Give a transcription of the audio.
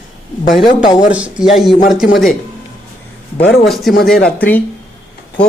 Bhairav towers या इमारतीमध्ये भर वस्तीमध्ये रात्री.